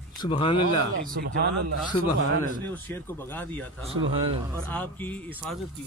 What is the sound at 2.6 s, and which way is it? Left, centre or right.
Speech, centre.